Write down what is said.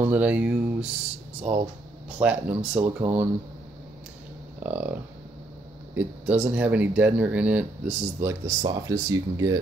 That I use, it's all platinum silicone. It doesn't have any deadener in it. This is like the softest you can get.